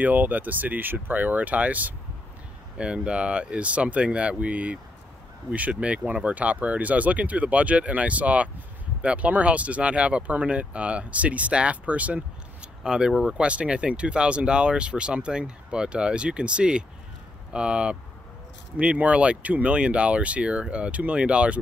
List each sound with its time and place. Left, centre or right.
0.0 s speech: right
2.8 s speech: right
12.8 s speech: centre
13.3 s speech: right